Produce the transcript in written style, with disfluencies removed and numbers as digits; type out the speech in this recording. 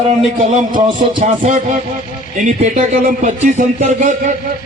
ની કલમ 366 એની પેટા કલમ 25 અંતર્ગત.